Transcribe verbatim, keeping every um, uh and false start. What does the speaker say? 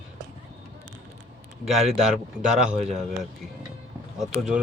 গাড়ি দাঁড় দাঁড়া হয়ে যাবে আর কি, অত জোরে।